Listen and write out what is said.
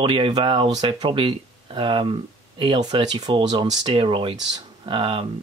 Audio valves, they're probably EL34s on steroids.